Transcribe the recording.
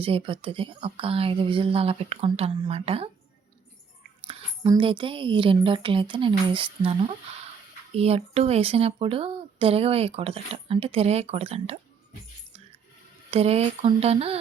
అయిపోతుంది. ఒక 5 విజిల్లు అలా పెట్టుకుంటాను అనమాట. ముందైతే ఈ రెండు అట్లు అయితే నేను వేస్తున్నాను. ఈ అట్టు వేసినప్పుడు తిరగవేయకూడదట, అంటే తిరగేయకూడదంట. తిరగేయకుండా.